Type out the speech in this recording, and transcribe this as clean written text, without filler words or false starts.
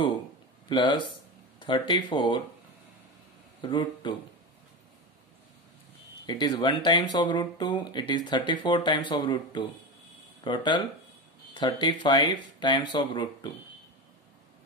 2 plus 34 root 2. It is 1 times of root 2, it is 34 times of root 2. Total 35 times of root 2.